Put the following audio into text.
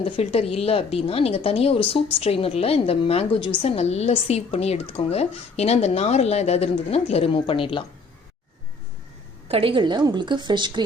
இந்த ஃபில்டர் இல்லை அப்படின்னா நீங்கள் தனியாக ஒரு சூப் ஸ்ட்ரெயினரில் இந்த மேங்கோ ஜூஸை நல்லா சீவ் பண்ணி எடுத்துக்கோங்க. ஏன்னா அந்த நாரெல்லாம் ஏதாவது இருந்ததுன்னா அதில் ரிமூவ் பண்ணிடலாம். கடைகளில் உங்களுக்கு ஃப்ரெஷ் க்ரீம்.